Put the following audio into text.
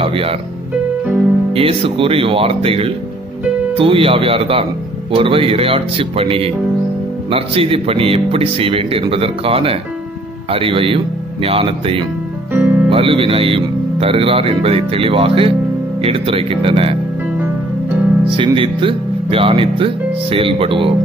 ஆவியார். இயேசு கூறிய வார்த்தைகள் தூய ஆவியார்தான் ஒருவர் இறையாட்சி பணியை, நற்செய்தி பணி எப்படி செய்ய வேண்டும் என்பதற்கான அறிவையும் ஞானத்தையும் வலுவினையும் தருகிறார் என்பதை தெளிவாக எடுத்துரைக்கின்றன. சிந்தித்து தியானித்து செயல்படுவோம்.